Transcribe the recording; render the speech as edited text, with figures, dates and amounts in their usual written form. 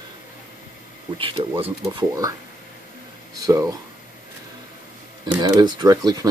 which that wasn't before. So, and that is directly connected.